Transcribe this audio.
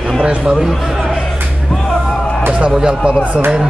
Andrés Madrid. Já estava a olhar para a braçadeira.